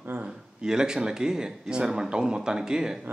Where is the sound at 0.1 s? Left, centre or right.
Right.